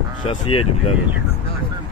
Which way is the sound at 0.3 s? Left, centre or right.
Left.